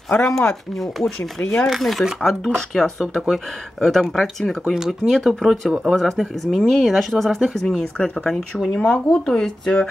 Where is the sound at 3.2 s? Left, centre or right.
Centre.